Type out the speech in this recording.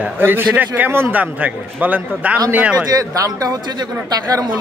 সেটা কেমন দাম থাকে বলেন তো? দাম নিয়ে যে দামটা হচ্ছে যে কোনো টাকার মূল্য।